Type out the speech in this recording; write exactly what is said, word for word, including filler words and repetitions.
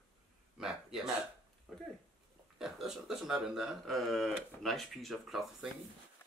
Map, yes. Map. Okay. Yeah, there's a, there's a map in there. Uh, nice piece of cloth thingy.